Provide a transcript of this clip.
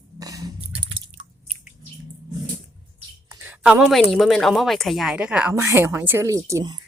เอามาไว้นี่บ่แม่นเอามาไว้ขยายเด้อค่ะ เอามาให้หอยเชอรี่กิน